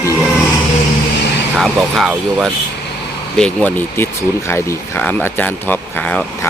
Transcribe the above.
ถามข่าวๆอยู่ว่า เลขงวดนี้ติดศูนย์ขายดีถามอาจารย์ท็อปถ